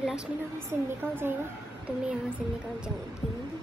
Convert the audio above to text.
लक्ष्मी नगर से निकल जाएगा तो मैं यहाँ से निकल जाऊँगी।